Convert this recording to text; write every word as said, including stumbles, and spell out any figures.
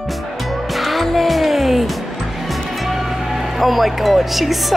Callie! Oh my god, she's so